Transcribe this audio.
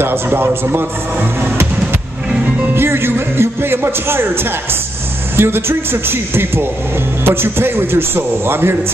$1,000 a month. Here you pay a much higher tax. You know, the drinks are cheap, people, but you pay with your soul. I'm here to